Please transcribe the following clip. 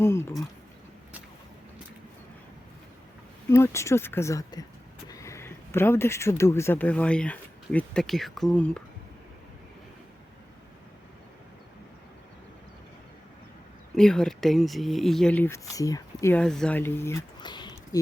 Клумбу. Ну, от що сказати? Правда, що дух забиває від таких клумб. І гортензії, і ялівці, і азалії.